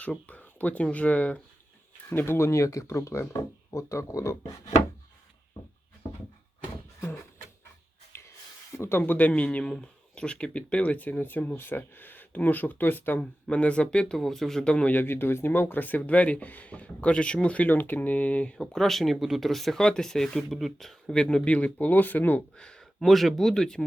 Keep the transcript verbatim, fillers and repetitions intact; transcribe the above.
Щоб потім вже не було ніяких проблем. Отак воно. Ну, там буде мінімум. Трошки підпилиться, і на цьому все. Тому що хтось там мене запитував, це вже давно я відео знімав, красив двері. Каже, чому фільонки не обкрашені, будуть розсихатися, і тут будуть видно білі полоси. Ну, може, будуть,